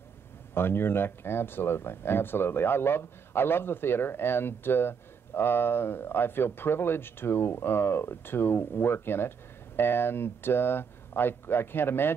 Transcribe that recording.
On your neck? Absolutely, absolutely. I love the theater, and I feel privileged to work in it, and I can't imagine.